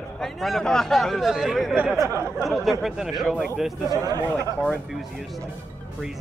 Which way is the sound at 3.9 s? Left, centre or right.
Right.